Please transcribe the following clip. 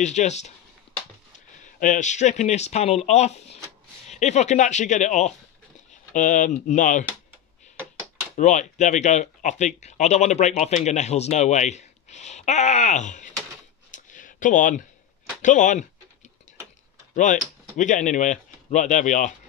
Is just stripping this panel off. If I can actually get it off. No. Right, there we go. I think I don't want to break my fingernails. No way. Ah! Come on. Come on. Right, we're getting anywhere. Right, there we are.